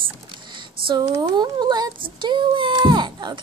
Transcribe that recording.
So let's do it! Okay.